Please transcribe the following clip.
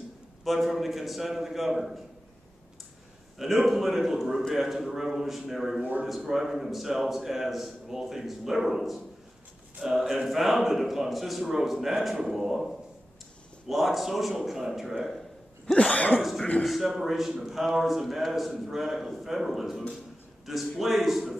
But from the consent of the governors. A new political group after the Revolutionary War, describing themselves as, of all things, liberals, and founded upon Cicero's natural law, Locke's social contract, Montesquieu's separation of powers, and Madison's radical federalism, displaced the